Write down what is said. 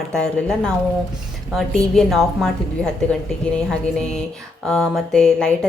ಮಾಡ್ತಾ ಇರಲಿಲ್ಲ. ನಾವು ಟಿವಿಯನ್ನು ಆಫ್ ಮಾಡ್ತಿದ್ವಿ 10 ಗಂಟೆಗೆ. ಹಾಗೆಯೇ ಮತ್ತು ಲೈಟನ್ನು.